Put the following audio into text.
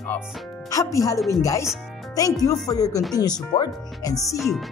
Off. Happy Halloween, guys! Thank you for your continued support and see you.